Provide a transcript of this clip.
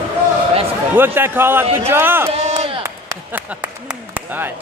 Work that collar. Good job. All right.